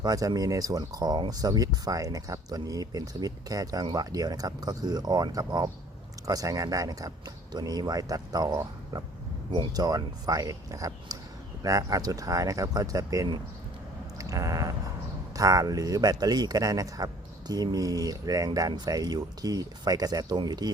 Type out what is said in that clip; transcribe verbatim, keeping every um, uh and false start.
ก็จะมีในส่วนของสวิตช์ไฟนะครับ ตัวนี้เป็นสวิตช์แค่จังหวะเดียวนะครับ ก็คือ on กับ off ก็ใช้งานได้นะครับ ตัวนี้ไว้ตัดต่อรับวงจรไฟนะครับ และอันสุดท้ายนะครับก็จะเป็น ถ่านหรือแบตเตอรี่ก็ได้นะครับ ที่มีแรงดันไฟอยู่ที่ไฟกระแสตรงอยู่ที่